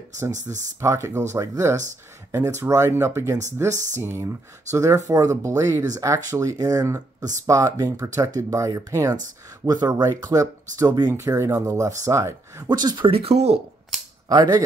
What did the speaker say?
Since this pocket goes like this, and it's riding up against this seam, so therefore the blade is actually in the spot being protected by your pants with a right clip still being carried on the left side, which is pretty cool. I dig it.